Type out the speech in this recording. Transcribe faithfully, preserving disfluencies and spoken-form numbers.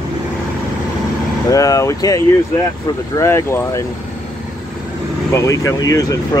Uh, we can't use that for the drag line, but we can use it for